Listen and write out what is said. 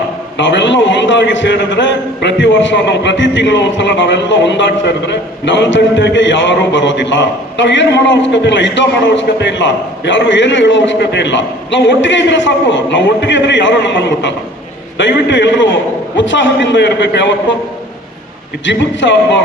ನಾವೆಲ್ಲ ಒಂದಾಗಿ ಸೇರಿದ್ರೆ, ಪ್ರತಿ ವರ್ಷ ನಾವು ಪ್ರತಿ ತಿಂಗಳು ಒಂದ್ಸಲ ನಾವೆಲ್ಲ ಒಂದಾಗಿ ಸೇರಿದ್ರೆ ನಮ್ಮ ತಂಟೆಗೆ ಯಾರೂ ಬರೋದಿಲ್ಲ. ನಾವು ಏನು ಮಾಡೋ ಅವಶ್ಯಕತೆ ಇಲ್ಲ, ಯುದ್ಧ ಮಾಡೋ ಅವಶ್ಯಕತೆ ಇಲ್ಲ, ಯಾರಿಗೂ ಏನು ಹೇಳೋ ಅವಶ್ಯಕತೆ ಇಲ್ಲ. ನಾವು ಒಟ್ಟಿಗೆ ಇದ್ರೆ ಸಾಕು. ನಾವು ಒಟ್ಟಿಗೆ ಇದ್ರೆ ಯಾರು ನಮ್ಮನ್ನು ಮುಟ್ಟಲ್ಲ. ದಯವಿಟ್ಟು ಎಲ್ಲರೂ ಉತ್ಸಾಹದಿಂದ ಇರಬೇಕು ಯಾವತ್ತು. ಜಿಗುಪ್ಸೆ ಆಗಬಾರ್ದು.